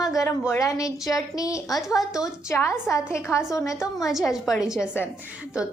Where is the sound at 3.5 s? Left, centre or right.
Left.